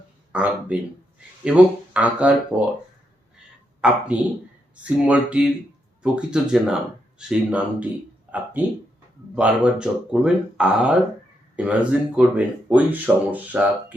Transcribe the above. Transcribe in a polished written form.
আঁকবেন এবং আঁকার পর আপনি সিম্বলটির প্রকৃত যে নাম, সেই নামটি আপনি বারবার জপ করবেন আর ইমাজিন করবেন ওই সমস্যাকে।